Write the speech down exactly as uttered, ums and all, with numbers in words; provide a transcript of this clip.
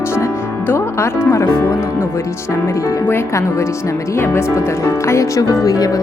До арт-марафону "Новорічна мрія". Бо яка новорічна мрія без подарунків? А якщо ви виявили